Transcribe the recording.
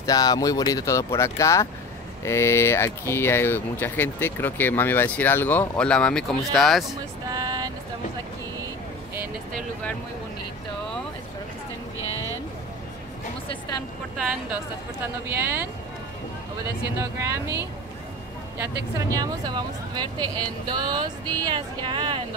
Está muy bonito todo por acá. Aquí hay mucha gente. Creo que mami va a decir algo. Hola mami, ¿cómo estás? ¿Cómo están? Estamos aquí en este lugar muy bonito. Espero que estén bien. ¿Cómo se están portando? ¿Estás portando bien? ¿Obedeciendo a Grammy? Ya te extrañamos, vamos a verte en 2 días ya. En